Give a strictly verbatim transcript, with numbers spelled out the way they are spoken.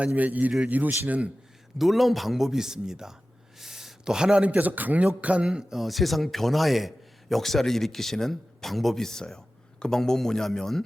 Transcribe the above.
하나님의 일을 이루시는 놀라운 방법이 있습니다. 또 하나님께서 강력한 어, 세상 변화의 역사를 일으키시는 방법이 있어요. 그 방법은 뭐냐면